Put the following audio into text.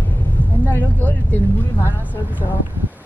옛날 여기 어릴 때는 물이 많아서 여기서.